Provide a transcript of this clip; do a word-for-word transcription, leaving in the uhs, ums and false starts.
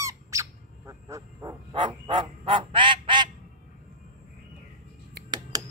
(no speech)